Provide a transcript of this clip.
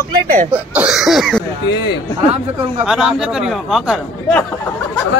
Chocolate है। आराम से करूंगा, आराम से करियो। हाँ कर।